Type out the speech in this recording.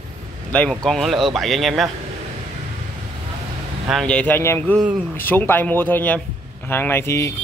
Đây một con nữa là E7 anh em nhé. Hàng vậy thì anh em cứ xuống tay mua thôi anh em. Hàng này thì.